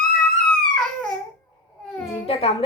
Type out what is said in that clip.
জিভটা কামড়ে।